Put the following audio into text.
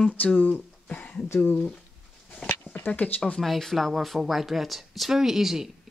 To do a package of my flour for white bread. It's very easy.